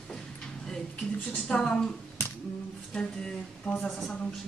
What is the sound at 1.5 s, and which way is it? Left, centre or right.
Speech, centre.